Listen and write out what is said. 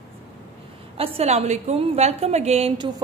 Assalamu alaikum. Welcome again to